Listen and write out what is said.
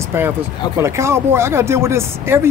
Panthers. Okay. But a Cowboy, I got to deal with this every